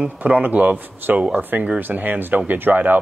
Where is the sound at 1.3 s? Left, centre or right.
Right.